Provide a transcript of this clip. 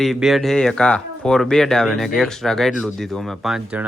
Bed હે એક, આ ફોર બેડ આવે ને એક એક્સ્ટ્રા ગાઈડલું દીધું. અમે પાંચ જણા.